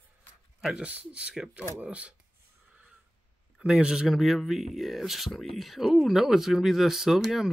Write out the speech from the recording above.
I just skipped all those. I think it's just going to be a V. Yeah, it's just going to be... Oh, no, it's going to be the Sylveon.